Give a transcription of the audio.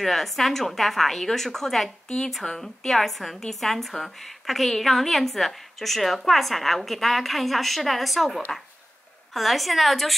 是三种戴法，一个是扣在第一层、第二层、第三层，它可以让链子就是挂下来。我给大家看一下试戴的效果吧。好了，现在就。